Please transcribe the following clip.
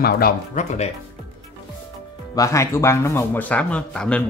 Màu đồng rất là đẹp. Và hai cửa băng nó màu màu xám tạo nên.